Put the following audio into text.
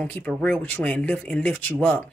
Keep it real with you and lift you up.